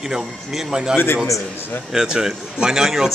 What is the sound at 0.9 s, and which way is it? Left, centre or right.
Speech, left.